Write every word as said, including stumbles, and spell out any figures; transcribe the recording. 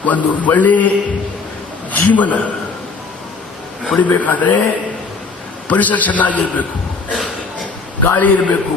ಒಂದು ಒಳ್ಳೆಯ ಜೀವನ ಪಡಿಬೇಕಾದ್ರೆ ಪರಿಸರ ಚೆನ್ನಾಗಿರಬೇಕು, ಗಾಳಿ ಇರಬೇಕು.